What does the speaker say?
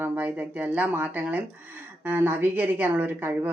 വൈദഗ്ധ്യം, എല്ലാ മാറ്റങ്ങളെയും നവീകരിക്കാനുള്ളൊരു കഴിവ്.